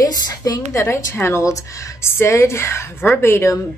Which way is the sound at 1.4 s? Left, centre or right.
Left.